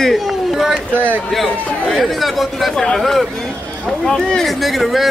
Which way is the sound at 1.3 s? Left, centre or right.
Centre.